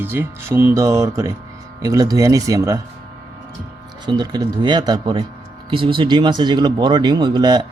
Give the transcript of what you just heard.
যে সুন্দর করে এগুলো ধুয়ে নিছি আমরা, সুন্দর করে ধুয়ে তারপরে কিছু কিছু ডিম আছে যেগুলো বড় ডিম, ওইগুলা।